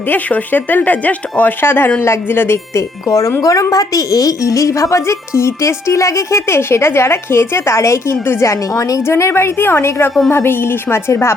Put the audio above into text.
দিয়ে সর্ষের তেলটা জাস্ট অসাধারণ লাগছিল দেখতে। গরম গরম ভাতে এই ইলিশ ভাপা যে কি টেস্টি লাগে খেতে, সেটা যারা খেয়েছে তারাই কিন্তু জানে। অনেকজনের বাড়িতে অনেক রকম ভাবে ইলিশ মাছের ভাপা।